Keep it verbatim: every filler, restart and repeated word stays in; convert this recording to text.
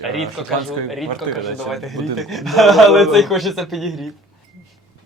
Рідко кажу, рідко Шотландської квартири, да, чи кажу, давайте гріти. будинку. Але це й хочеться підігріти.